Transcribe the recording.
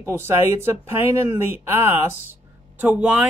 People say it's a pain in the ass to wind.